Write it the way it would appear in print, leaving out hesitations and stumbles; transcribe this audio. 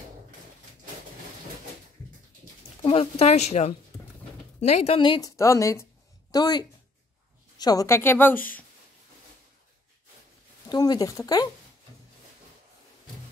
Kom maar op het huisje dan. Nee, dan niet. Dan niet. Doei. Zo, wat kijk jij boos. Doe hem weer dicht, oké?